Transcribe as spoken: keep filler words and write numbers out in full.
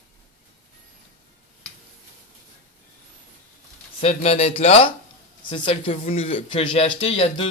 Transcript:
Cette manette-là, c'est celle que vous nous, que j'ai achetée il y a deux